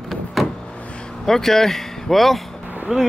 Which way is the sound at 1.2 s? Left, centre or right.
Centre.